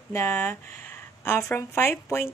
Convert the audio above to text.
Na from 5.